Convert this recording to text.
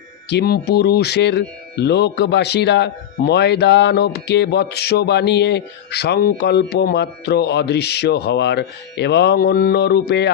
কিম্পুরুষের লোকবাসীরা ময়দানবকে বৎস বানিয়ে সংকল্প মাত্র অদৃশ্য হওয়ার এবং অন্য রূপে।